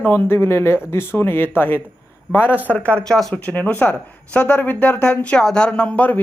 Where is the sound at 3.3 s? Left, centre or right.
Centre.